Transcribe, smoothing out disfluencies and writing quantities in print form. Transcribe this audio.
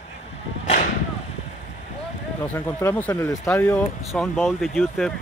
Nos encontramos en el estadio Sun Bowl de UTEP.